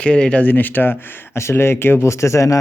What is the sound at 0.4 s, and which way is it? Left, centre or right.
Speech, left.